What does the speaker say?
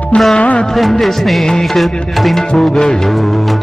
നാഥന്റെ സ്നേഹത്തിൻ പുകഴോടെ.